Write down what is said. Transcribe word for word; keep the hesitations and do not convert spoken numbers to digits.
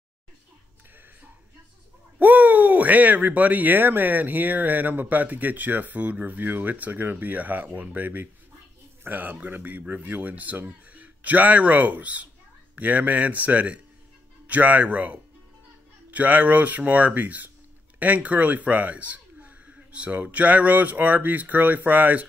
Woo! Hey everybody, Yeah Man here, and I'm about to get you a food review. It's gonna be a hot one, baby. I'm gonna be reviewing some gyros. Yeah Man said it. Gyro. Gyros from Arby's. And curly fries. So gyros, Arby's, curly fries.